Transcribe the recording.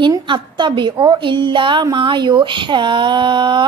இன் அத்தபிஉ இல்லா மா யூஹா.